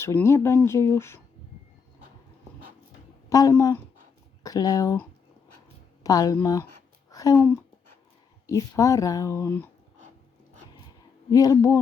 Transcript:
Nie będzie już. Palma, Kleo, Palma, Hełm i Faraon. Wielbłąd.